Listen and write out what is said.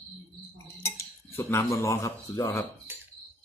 สดน้ำร้อนๆครับ สุดยอดครับ